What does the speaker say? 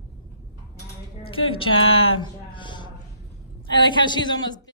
Good job. I like how she's almost.